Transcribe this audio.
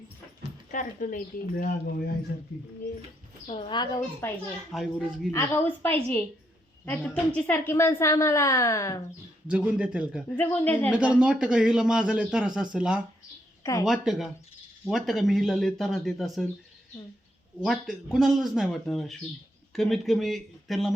Cartoon आहे ती. लय आगाऊ आहे आईसारखी. हो, आगाऊच पाहिजे. आईवरच गेली. आगाऊच पाहिजे, नाही तर तुमची सारखी माणसं आम्हाला जगून देतील का? जगून देतात. मित्रांनो, वाटतं का हिला माझा लय त्रास असेल हा? काय? वाटतं का? वाटतं का मी हिला लय त्रास देत असेल? वाटतं कुणालाच नाही वाटणार अश्विनी, कमीत कमी त्यांना.